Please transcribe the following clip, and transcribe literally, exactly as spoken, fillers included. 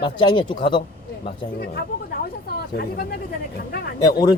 막장이야 쭉 가도 네. 막장이구나. 다 보고 나오셔서 저리 다리 건너기 전에 관광 예, 오른.